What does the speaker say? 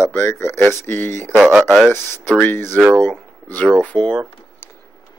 Back S3004.